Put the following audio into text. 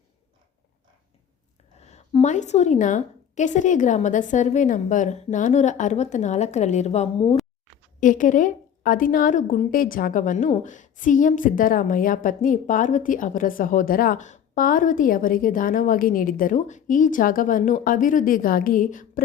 ಮೈಸೂರಿನ ಕೆಸರೆ ಗ್ರಾಮದ survey number 464ರಲ್ಲಿರುವ 3 ಎಕರೆ 16 ಗುಂಟೆ ಜಾಗವನ್ನು ಸಿಎಂ ಸಿದ್ದರಾಮಯ್ಯ ಪತ್ನಿ ಪಾರ್ವತಿ ಅವರ ಸಹೋದರ ಪಾರ್ವತಿಯವರಿಗೆ ದಾನವಾಗಿ ನೀಡಿದ್ದರು. ಈ ಜಾಗವನ್ನು ಅಭಿವೃದ್ಧಿಗಾಗಿ.